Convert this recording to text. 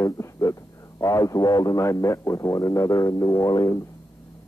That Oswald and I met with one another in New Orleans.